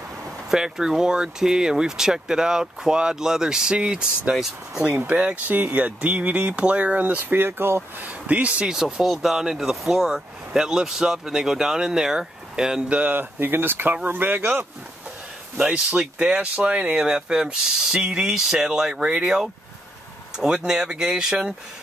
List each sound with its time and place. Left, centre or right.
0.5 s speech: centre
5.1 s speech: right
8.0 s speech: right
8.6 s speech: centre
13.1 s speech: right
15.6 s speech: centre